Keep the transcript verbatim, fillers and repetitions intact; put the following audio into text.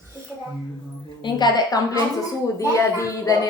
ఇంకా అదే కంప్లైంట్స్, సూది అది ఇదని.